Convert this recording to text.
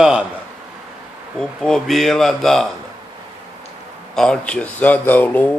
Dana, u po bijela dana, al će sada u.